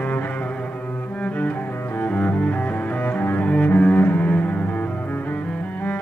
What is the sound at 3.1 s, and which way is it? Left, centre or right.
Double bass, left.